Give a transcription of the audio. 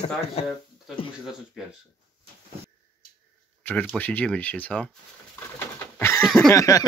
Tak, że ktoś musi zacząć pierwszy. Trochę posiedzimy dzisiaj, co?